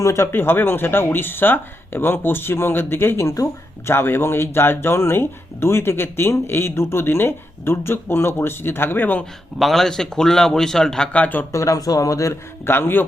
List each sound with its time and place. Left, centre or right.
0.0 s speech: left
0.3 s speech: left
9.6 s speech: centre
11.1 s speech: left
11.5 s speech: left
12.6 s speech: left